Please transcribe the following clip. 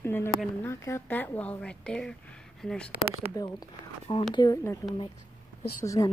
And then they're going to knock out that wall right there, and they're supposed to build onto it, and they're going to make, this is going